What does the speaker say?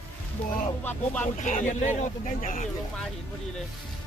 บอก ว่าผมมาเมื่อกี้ เห็นเลยเนาะ ได้อย่าง ลงมาเห็นพอดีเลย